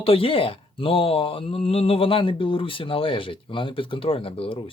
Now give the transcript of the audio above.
То є, но ну, вона не Білорусі належить, вона не підконтрольна Білорусі.